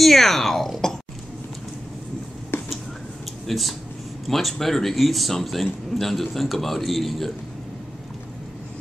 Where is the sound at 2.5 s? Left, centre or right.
Left.